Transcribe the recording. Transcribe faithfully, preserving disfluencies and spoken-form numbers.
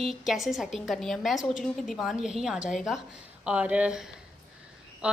कैसे सेटिंग करनी है। मैं सोच रही हूँ कि दीवान यहीं आ जाएगा और।